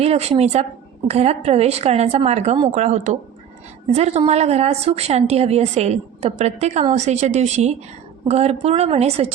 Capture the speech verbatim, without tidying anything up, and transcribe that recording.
लक्ष्मीचा घरात प्रवेश करण्याचा मार्ग मोकळा होतो. जर तुम्हाला घरात सुख शांती हवी असेल तर प्रत्येक अमावस्येच्या दिवशी घर पूर्णपणे स्वच्छ.